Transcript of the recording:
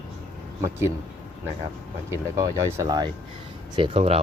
มากินนะครับ มากินแล้วก็ย่อยสลาย เศษของเรา